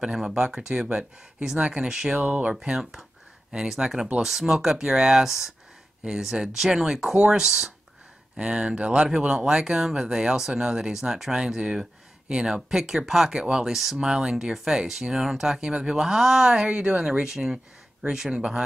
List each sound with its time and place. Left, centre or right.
0.0 s speech: centre
2.7 s speech: centre